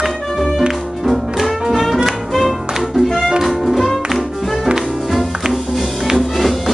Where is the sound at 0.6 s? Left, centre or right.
Centre.